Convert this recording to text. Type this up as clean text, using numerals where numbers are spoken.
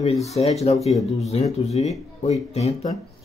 Vezes 7 dá o quê? 280.